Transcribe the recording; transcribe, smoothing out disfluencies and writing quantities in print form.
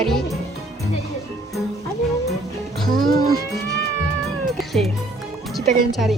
Cari. Ha. Okay. Kita akan cari.